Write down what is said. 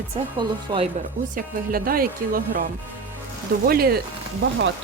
Це холофайбер. Ось як виглядає кілограм. Доволі багато.